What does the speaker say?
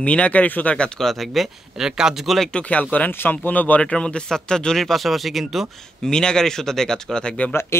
মিনাকারি সুতার কাজ করা থাকবে। এটার কাজগুলো একটু খেয়াল করেন, সম্পূর্ণ বডিটার মধ্যে সাচ্চা জরির পাশাপাশি কিন্তু মিনাকারি সুতা দিয়ে কাজ করা থাকবে। আমরা এই